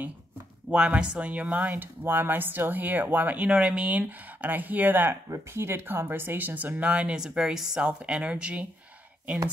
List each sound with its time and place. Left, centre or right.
0.7 s speech: centre
5.3 s speech: right; by 8.6 s centre